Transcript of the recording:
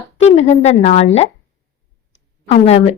சக்தி மிகுந்த நாள்ல அவங்க.